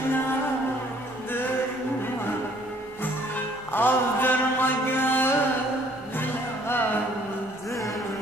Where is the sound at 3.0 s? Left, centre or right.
Left.